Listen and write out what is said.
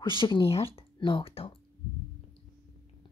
Хөшигний ард нуугдав.